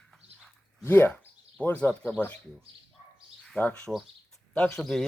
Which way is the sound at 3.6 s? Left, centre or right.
Centre.